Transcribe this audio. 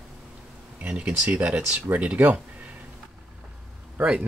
And you can see that it's ready to go. All right,